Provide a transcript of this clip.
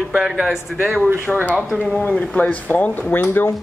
Repair guys, today we will show you how to remove and replace front window.